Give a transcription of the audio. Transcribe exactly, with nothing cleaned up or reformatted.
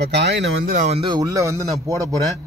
இப்போ காயினை வந்து நான் வந்து உள்ளே வந்து நான் போட போகிறேன்.